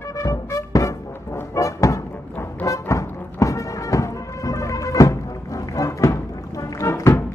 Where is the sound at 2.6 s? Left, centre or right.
Left.